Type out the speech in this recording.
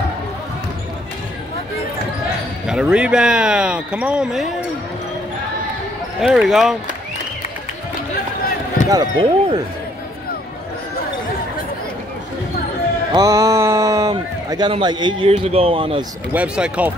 Got a rebound. Come on, man. There we go. Got a board. I got them like 8 years ago on a website called